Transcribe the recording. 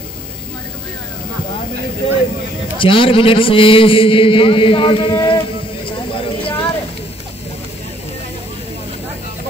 4 minute शेष।